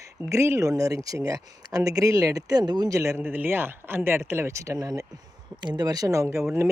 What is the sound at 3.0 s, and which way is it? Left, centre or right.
Speech, right.